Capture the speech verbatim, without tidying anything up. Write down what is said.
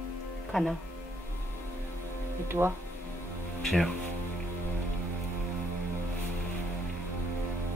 Kana. Et toi? Pierre.